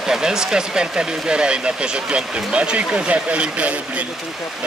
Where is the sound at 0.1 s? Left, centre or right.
Centre.